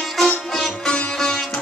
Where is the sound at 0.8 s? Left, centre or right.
Left.